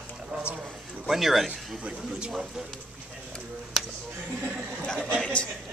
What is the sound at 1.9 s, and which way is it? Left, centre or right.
Speech, centre.